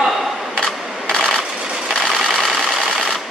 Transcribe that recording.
(no speech)